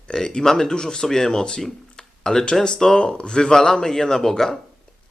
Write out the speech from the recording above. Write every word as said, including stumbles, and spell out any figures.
I mamy dużo w sobie emocji, ale często wywalamy je na Boga.